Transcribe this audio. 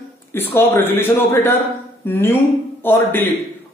Scope resolution operator, new और delete.